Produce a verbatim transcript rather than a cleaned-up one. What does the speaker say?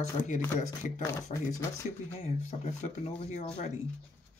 Right here to get us kicked off right here. So let's see what we have. Something flipping over here already.